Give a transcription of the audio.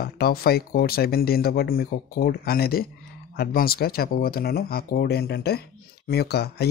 Top 5 codes అయిపోయింది. దీంతోపాటు మీకు కోడ్ అనేది అడ్వాన్స్గా చెప్పబోతున్నాను. ఆ కోడ్ ఏంటంటే మీ యొక్క